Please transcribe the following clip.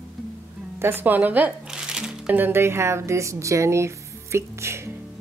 That's one of it. And then they have this Genifique.